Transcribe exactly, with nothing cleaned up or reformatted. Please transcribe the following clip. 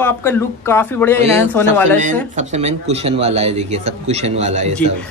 आपका लुक काफी बढ़िया और ये सबसे इनहेंस होने वाला है इससे। मेन सबसे मेन कुशन वाला है, देखिए सब कुशन वाला है ये जी। सब।